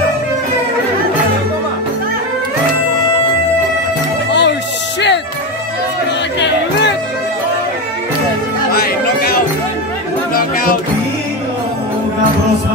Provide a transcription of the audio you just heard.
Oh shit! It's gonna get lit! Hey, knock out! Knock out!